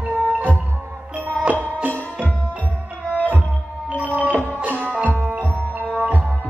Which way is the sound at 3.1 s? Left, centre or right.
Right.